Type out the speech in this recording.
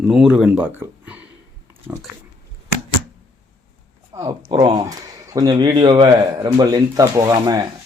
100 வெண்பாக்கள். Okay, அப்புறம் கொஞ்சம் வீடியோவை ரொம்ப லென்த்தாக போகாமல்.